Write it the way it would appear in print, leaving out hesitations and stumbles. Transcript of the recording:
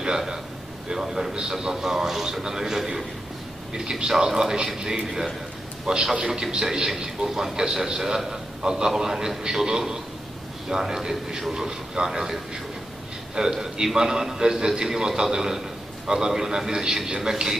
Peygamberimiz sallallahu aleyhi ve sellem öyle diyor. Bir kimse Allah için değil de başka bir kimse için kurban keserse Allah ona ne etmiş olur? Lanet etmiş olur. Lanet etmiş olur. Evet, imanın lezzetini ve tadını alabilmemiz için demek ki